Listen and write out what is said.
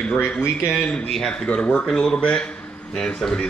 A great weekend. We have to go to work in a little bit, and somebody's